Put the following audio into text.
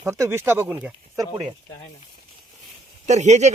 फक्त विष्ठा बघून घ्या सर, पुढे या. आहे ना. तर हे जे